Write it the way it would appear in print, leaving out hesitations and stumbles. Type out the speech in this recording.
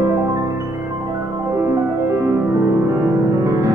(no speech)